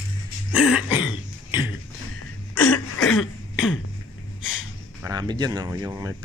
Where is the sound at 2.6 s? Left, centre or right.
Left.